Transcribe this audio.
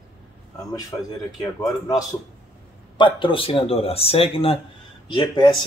Vamos fazer aqui agora o nosso patrocinador, a Segna GPS